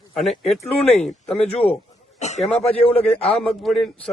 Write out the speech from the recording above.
અને એટલું નહીં, તમે જુઓ એમાં પાછી એવું લાગે આ મગફળી.